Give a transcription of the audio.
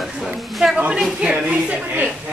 Here, open it here. Come sit with me.